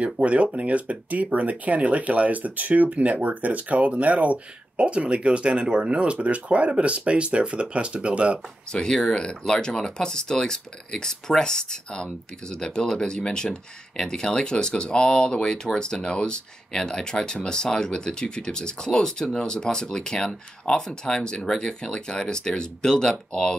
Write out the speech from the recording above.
Where the opening is, but deeper in the canaliculi is the tube network that it's called, and that all ultimately goes down into our nose, but there's quite a bit of space there for the pus to build up. So here, a large amount of pus is still expressed because of that buildup, as you mentioned, and the canaliculus goes all the way towards the nose, and I try to massage with the two Q-tips as close to the nose as I possibly can. Oftentimes in regular canaliculitis, there's buildup of